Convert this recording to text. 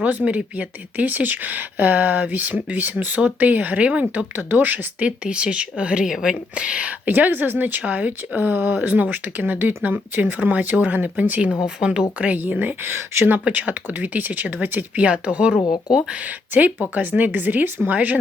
Розмірі 5800 гривень, тобто до 6 тисяч гривень. Як зазначають, знову ж таки, надають нам цю інформацію органи Пенсійного фонду України, що на початку 2025 року цей показник зріс майже